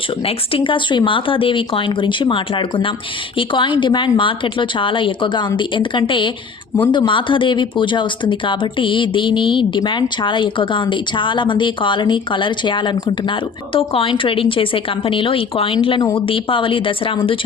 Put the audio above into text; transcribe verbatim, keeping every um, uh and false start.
Next ఇంకా Shri మాతాదేవి coin గురించి మాట్లాడుకుందాం. ఈ కాయిన్ డిమాండ్ మార్కెట్లో చాలా ఎక్కువగా ఉంది. ఎందుకంటే ముందు మాతాదేవి పూజ వస్తుంది కాబట్టి దీని డిమాండ్ చాలా ఎక్కువగా ఉంది. చాలా మంది కాయిన్ని కలర్ చేయాలనుకుంటున్నారు. తో కాయిన్ ట్రేడింగ్ చేసే కంపెనీలో ఈ కాయిన్లను దీపావళి, దసరా ముందు.